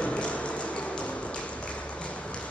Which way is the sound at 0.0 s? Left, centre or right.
Left.